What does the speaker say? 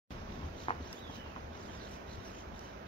(no speech)